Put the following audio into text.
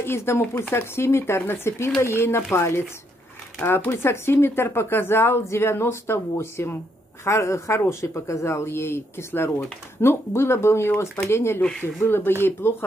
Из дому пульсоксиметр нацепила ей на палец. Пульсоксиметр показал 98. Хороший показал ей кислород. Ну, было бы у нее воспаление легких, было бы ей плохо.